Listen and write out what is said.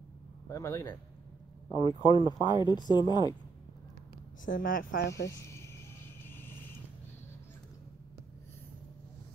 What am I looking at? I'm recording the fire, dude. Cinematic. Cinematic fireplace.